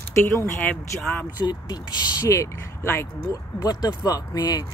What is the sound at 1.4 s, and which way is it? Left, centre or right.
Speech, left.